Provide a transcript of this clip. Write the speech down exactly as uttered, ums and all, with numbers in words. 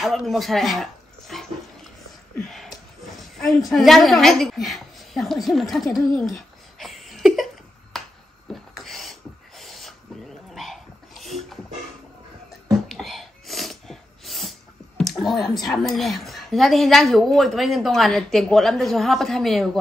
ꯑꯔꯣꯏꯕ ꯃꯣꯔꯣꯛ ꯁꯥꯔꯛꯑꯦ ꯍꯥꯏꯕ꯫ ꯑꯩ ꯍꯤꯟꯖꯥꯡꯁꯦ ꯉꯁꯥꯏꯗꯤ ꯉꯥꯏꯈꯣ, ꯁꯤ ꯃꯊꯛꯁꯦ ꯑꯗꯨꯝ ꯌꯦꯡꯒꯦ꯫ ꯃꯣꯔꯣꯛ ꯌꯥꯝ ꯁꯥꯃꯜꯂꯦ꯫ ꯉꯁꯥꯏꯗꯤ ꯍꯦꯟꯖꯥꯡꯁꯦ ꯑꯣꯏꯗꯕꯩꯅ ꯇꯣꯉꯥꯟꯅ ꯇꯦꯡꯀꯣꯠ ꯑꯝꯗꯁꯨ ꯍꯥꯞꯄ ꯊꯝꯃꯤꯅꯦꯕꯀꯣ꯫